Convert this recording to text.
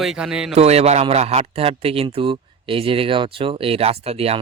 এখানে তো এবার আমরা হাঁটতে হাঁটতে কিন্তু এই যে দেখা পাচ্ছ এই রাস্তা দিয়ে।